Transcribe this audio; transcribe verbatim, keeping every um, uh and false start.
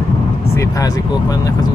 Szép házikók vannak az.